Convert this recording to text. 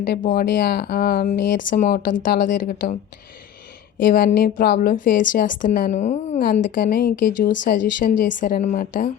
అంటే బాడీ నీరసం అవటం, తల తిరగటం, ఇవన్నీ ప్రాబ్లం ఫేస్ చేస్తున్నాను. అందుకనే ఇంక ఈ జ్యూస్ సజెషన్ చేశారనమాట.